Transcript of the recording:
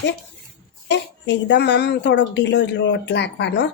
એકદમ આમ થોડોક ઢીલો જ લોટ રાખવાનો.